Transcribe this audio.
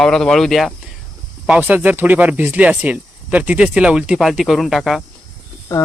वावरात वाळू द्या. पावसात जर थोडीफार भिजली असेल तर तिथेच तिला उलती पालती करून टाका.